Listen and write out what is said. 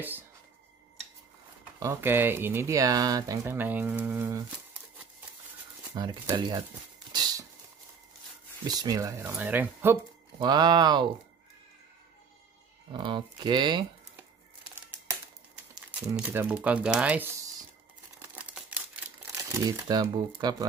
Oke, ini dia. Teng teng teng. Mari kita lihat. Bismillahirrahmanirrahim. Hop. Wow. Oke. Ini kita buka guys. Kita buka pelan.